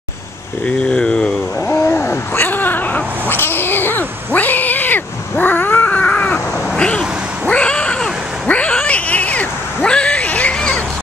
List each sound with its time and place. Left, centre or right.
0.7 s speech: centre
1.9 s cat: left